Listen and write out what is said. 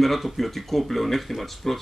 Σήμερα το ποιοτικό πλεονέκτημα της πρώτης.